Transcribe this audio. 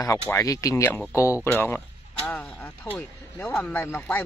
Học hỏi cái kinh nghiệm của cô có được không ạ? Thôi, nếu mà mày mà quay.